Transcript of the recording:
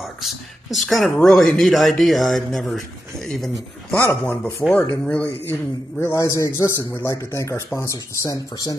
This is kind of a really neat idea. I'd never even thought of one before. I didn't really even realize they existed. And we'd like to thank our sponsors for sending.